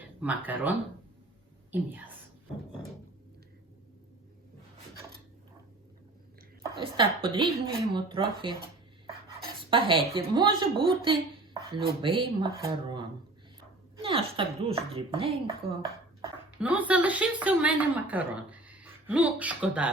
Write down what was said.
Макарон і м'ясо. Ось так подрібнюємо трохи спагеті. Може бути любий макарон. Не аж так дуже дрібненько. Ну, залишився в мене макарон. Ну, шкода.